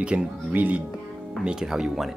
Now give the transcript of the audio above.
You can really make it how you want it.